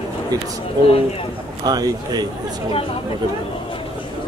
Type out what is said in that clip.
It's O-I-A. It's Oia, not.